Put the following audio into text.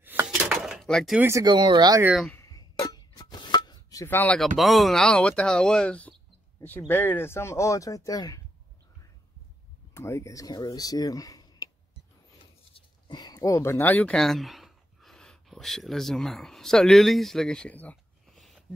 Like 2 weeks ago when we were out here, she found like a bone. I don't know what the hell it was. And she buried it somewhere. Oh, it's right there. Oh, you guys can't really see it. Oh, but now you can. Oh shit, let's zoom out. What's up, Lilies? Look at shit.